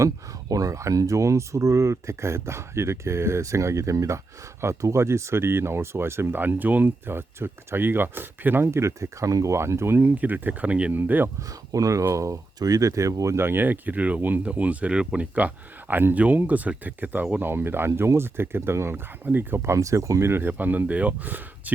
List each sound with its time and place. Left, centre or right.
0.0 s speech: right
8.7 s speech: right
10.2 s speech: right
10.9 s speech: right
11.7 s speech: right
13.3 s speech: right
19.7 s speech: right
20.5 s speech: right